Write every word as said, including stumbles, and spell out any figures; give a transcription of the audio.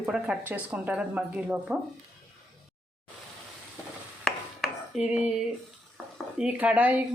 కూడా కట్ చేసుకుంటారు అది మగ్గిలోపు. ఇది ఈ కడాయి.